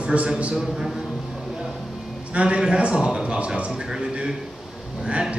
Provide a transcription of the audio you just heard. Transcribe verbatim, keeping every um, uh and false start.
First episode of Knight Rider? It's not David Hasselhoff that pops out, some curly dude. That